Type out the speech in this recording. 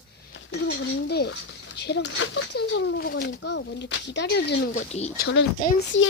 이리로 갔는데 쟤랑 똑같은 선로로 가니까 먼저 기다려주는 거지. 저런 센스.